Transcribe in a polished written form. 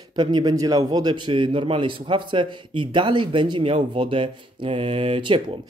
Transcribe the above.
Pewnie będzie lał wodę przy normalnej słuchawce i dalej będzie miał wodę ciepłą.